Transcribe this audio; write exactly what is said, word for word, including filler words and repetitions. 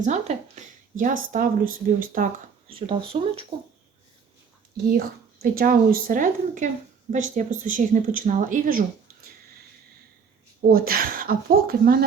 В'язати, я ставлю собі ось так сюди в сумочку, їх витягую з серединки. Бачите, я просто ще їх не починала, і в'яжу. От, а поки в мене.